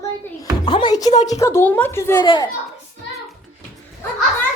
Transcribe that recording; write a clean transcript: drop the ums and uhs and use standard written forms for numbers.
Ama 2 dakika dolmak üzere.